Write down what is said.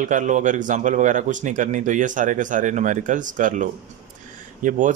कर लो, अगर एग्जांपल वगैरह कुछ नहीं करनी तो ये सारे के सारे न्यूमेरिकल्स कर लो। ये बहुत।